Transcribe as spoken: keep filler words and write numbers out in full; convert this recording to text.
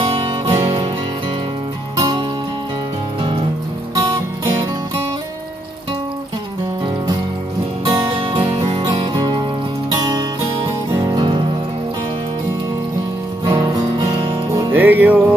Well, dig your